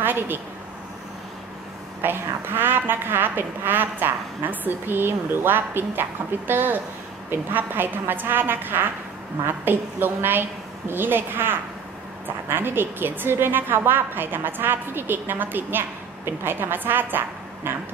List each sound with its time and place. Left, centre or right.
0.0 s a woman's voice: right
2.0 s a woman's voice: right